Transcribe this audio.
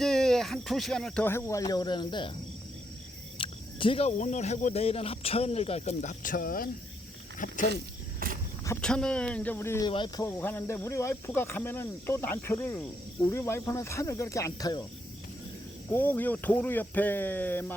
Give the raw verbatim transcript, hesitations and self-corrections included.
이제 한 두 시간을 더 하고 가려고 그러는데, 제가 오늘 하고 내일은 합천을 갈 겁니다. 합천. 합천. 합천을 이제 우리 와이프하고 가는데, 우리 와이프가 가면은 또 난초를, 우리 와이프는 산을 그렇게 안 타요. 꼭 이 도로 옆에만.